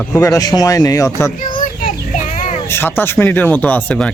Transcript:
খুব একটা সময় নেই, অর্থাৎ 27 মিনিটের মতো আছে।